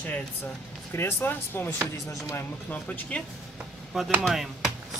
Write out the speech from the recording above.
В кресло. С помощью здесь нажимаем мы кнопочки. Поднимаем.